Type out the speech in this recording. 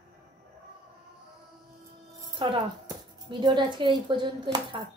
Tata, ভিডিওটা আজকে এই পর্যন্তই থাক।